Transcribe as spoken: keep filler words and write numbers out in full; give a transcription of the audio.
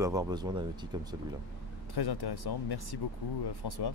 Avoir besoin d'un outil comme celui-là. Très intéressant, merci beaucoup François.